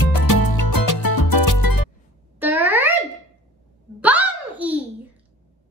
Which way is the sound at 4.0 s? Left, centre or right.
Centre.